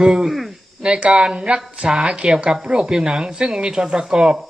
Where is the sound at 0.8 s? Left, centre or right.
Right.